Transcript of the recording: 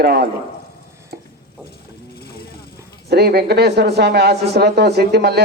రావాలి. శ్రీ వెంకటేశ్వర స్వామి ఆశీస్సులతో సిద్ధి.